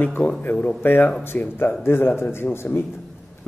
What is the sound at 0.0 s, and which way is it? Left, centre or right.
A man's voice, left.